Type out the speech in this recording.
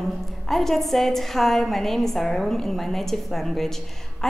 I've just said hi, my name is Arailym in my native language.